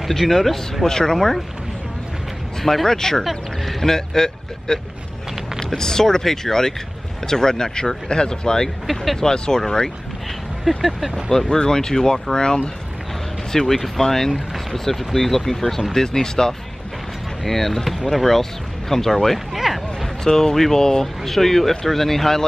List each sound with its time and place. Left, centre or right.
0.1 s speech: centre
0.8 s speech: centre
2.6 s speech: centre
8.8 s speech: centre
9.2 s speech: centre
10.8 s speech: centre
11.4 s speech: centre
19.3 s a sound: centre
20.2 s speech: centre